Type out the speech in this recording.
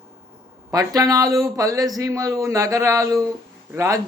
పట్టణాలు, పల్లెసీమలు, నగరాలు,